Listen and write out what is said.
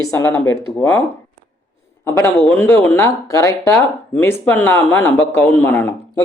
நம்ம எடுத்துக்குவோம். அப்போ நம்ம ஒன் பை ஒன்னாக கரெக்டாக மிஸ் பண்ணாமல் நம்ம கவுண்ட் பண்ணணும்.